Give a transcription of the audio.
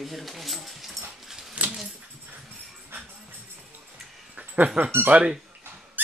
Buddy.